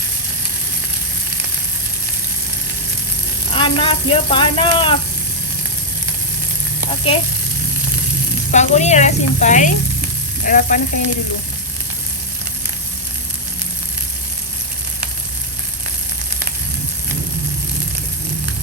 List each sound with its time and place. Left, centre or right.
3.5 s speech: centre
8.5 s speech: left